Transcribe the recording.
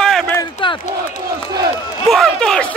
Ме, Потоше!